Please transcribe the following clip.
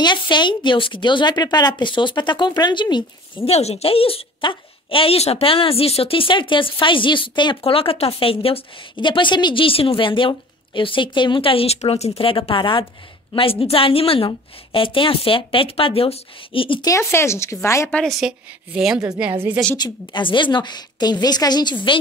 Tenha fé em Deus, que Deus vai preparar pessoas para estar comprando de mim. Entendeu, gente? É isso, tá? É isso, apenas isso. Eu tenho certeza. Faz isso, tenha, coloca a tua fé em Deus. E depois você me diz se não vendeu. Eu sei que tem muita gente pronta, entrega parada, mas não desanima, não. É, tenha fé, pede para Deus. E tenha fé, gente, que vai aparecer vendas, né? Às vezes a gente... Às vezes não. Tem vezes que a gente vende.